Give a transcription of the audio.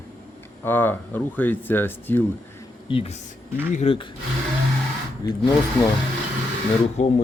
А рухається стіл X і Y відносно нерухомої.